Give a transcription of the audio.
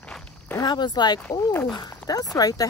And I was like, oh, that's right. The